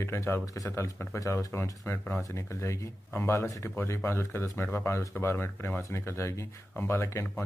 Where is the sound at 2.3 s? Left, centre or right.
Left.